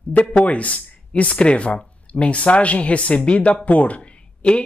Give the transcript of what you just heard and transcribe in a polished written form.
Depois, escreva mensagem recebida por E.